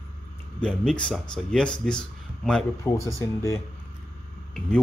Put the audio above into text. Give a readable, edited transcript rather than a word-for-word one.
the mixer. So yes, this might be processing the music.